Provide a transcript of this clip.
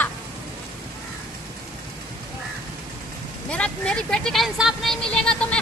मेरी बेटी का इंसाफ नहीं मिलेगा तो मैं।